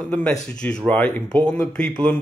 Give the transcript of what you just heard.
That the message is right, important that people